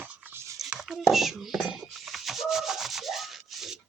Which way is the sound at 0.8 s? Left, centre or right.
Centre.